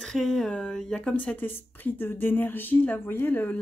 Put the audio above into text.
Il y a comme cet esprit d'énergie, là, vous voyez,